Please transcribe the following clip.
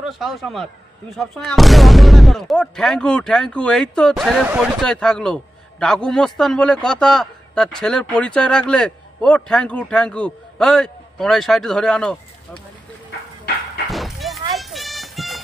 সাহস আমার, তুমি সবসময় আমাকে অবহেলা করো। ও thank you thank you, এই তো ছেলের পরিচয় থাকলো। ডাকু মোস্তান বলে কথা, তার ছেলের পরিচয় রাখলে। ও thank you thank you. এই তোমরা এই সাইডে ধরে আনো।